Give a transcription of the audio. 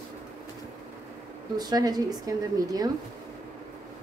दूसरा है जी इसके अंदर मीडियम।